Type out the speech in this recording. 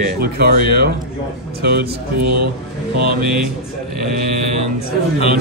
Lucario, Toedscool, Pawmi, and